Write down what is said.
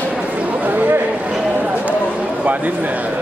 وبعدين.